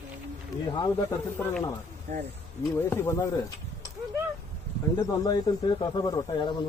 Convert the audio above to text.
ಈ ಹಾವಿದ್ದ ತರ್ಸಿರ್ತಾರಲ್ಲ ನಾವು ಈ ವಯಸ್ಸಿಗೆ ಬಂದಾಗ್ರಿ, ಕಂಡಿದ್ದು ಒಂದ ಐತೆ ಅಂತೇಳಿ ಕಳ್ಸಬೇಡ್ರಿ ಒಟ್ಟ ಯಾರ ಬಂದ್ರು.